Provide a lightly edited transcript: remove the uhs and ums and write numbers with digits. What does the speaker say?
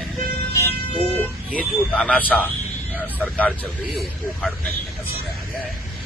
तो ये जो तानाशाह सरकार चल रही है उसको उखाड़ फेंकने का समय आ गया है।